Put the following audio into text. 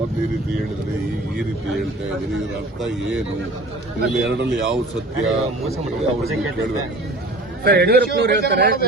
ಮೊದಲು ಈ ರೀತಿ ಹೇಳಿದ್ರೆ, ಈಗ ಈ ರೀತಿ ಹೇಳ್ತಾ ಇದ್ದೀರಿ, ಇದರ ಅರ್ಥ ಏನು? ಇದರಲ್ಲಿ ಎರಡರಲ್ಲಿ ಯಾವ ಸತ್ಯ ಅಂತ ಅವ್ರಿಗೆ ಕೇಳಬೇಕು. ಸರ್, ಯಡಿಯೂರಪ್ಪನವ್ರು ಹೇಳ್ತಾರೆ.